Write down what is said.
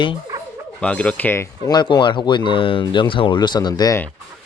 막 이렇게 꽁알꽁알 하고 있는 영상을 올렸었는데.